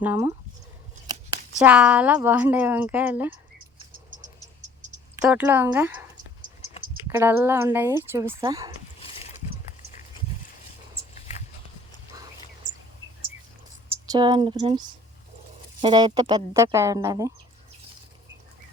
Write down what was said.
చాలా బాగున్నాయి వంకాయలు. తోటలో వంగ ఇక్కడల్లా ఉన్నాయి, చూపిస్తా. చూడండి ఫ్రెండ్స్, ఇదైతే పెద్ద కాయ ఉన్నది.